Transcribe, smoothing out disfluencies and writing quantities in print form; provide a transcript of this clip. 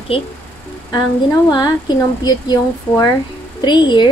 Okay? Ang ginawa, kinompute yung for 3 years.